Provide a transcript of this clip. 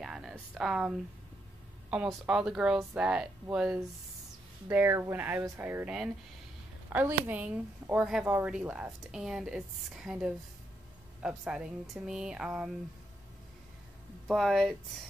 Honest. Almost all the girls that was there when I was hired in are leaving or have already left, and it's kind of upsetting to me. But